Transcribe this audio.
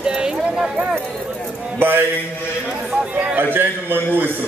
By a gentleman who is